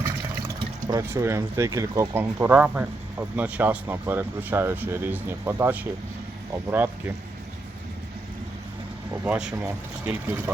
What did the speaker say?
Працюємо з декількома контурами, одночасно переключаючи різні подачі, обратки. Побачимо, скільки збираємо.